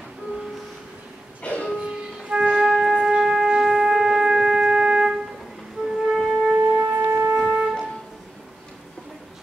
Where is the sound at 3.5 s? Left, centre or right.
Centre.